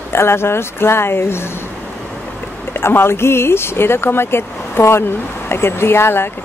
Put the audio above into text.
Aleshores, clar, amb el Guix era com aquest pont, aquest diàleg.